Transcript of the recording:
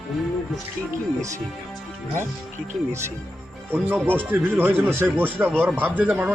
অন্য গোষ্ঠী কি মিসিং? হ্যাঁ? কি কি মিসিং? অন্য গোষ্ঠীর ভিতরে হয়েছিল, সেই গোষ্ঠীটা ওরা ভাবছে যে।